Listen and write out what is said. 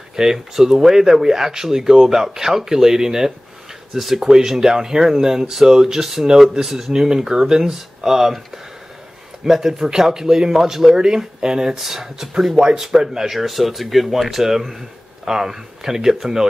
Okay, so the way that we actually go about calculating it is this equation down here, and then, so just to note, this is Newman-Girvan's method for calculating modularity, and it's a pretty widespread measure, so it's a good one to kind of get familiar.